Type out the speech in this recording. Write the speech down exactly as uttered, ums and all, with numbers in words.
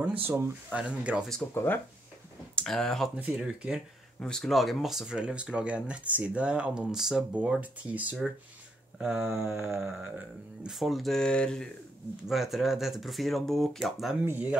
Som er en grafisk oppgave. Jeg har hatt den i fire uker, hvor vi skulle lage masse forskjellig. Vi skulle lage en nettside, annonse, board, teaser, eh, folder. Hva heter det? Det heter profilhåndbok. Ja, det er mye greier.